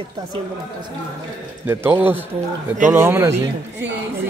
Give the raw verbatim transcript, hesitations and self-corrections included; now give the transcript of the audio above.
Está haciendo las cosas mejor. De todos, de todos, de todos los hombres, sí. Sí.